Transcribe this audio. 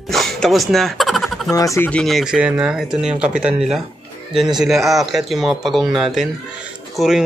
Tapos na mga CJ Niex, ayan na. Ito na yung kapitan nila. Diyan na sila aakyat yung mga pagong natin. Siguro yung